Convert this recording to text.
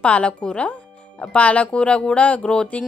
పాలకూర కూడా గ్రోతింగ్.